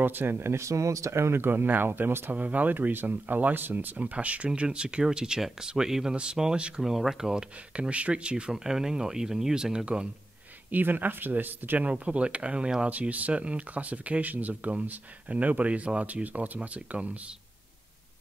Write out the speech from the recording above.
Brought in, and if someone wants to own a gun now, they must have a valid reason, a license, and pass stringent security checks where even the smallest criminal record can restrict you from owning or even using a gun. Even after this, the general public are only allowed to use certain classifications of guns, and nobody is allowed to use automatic guns.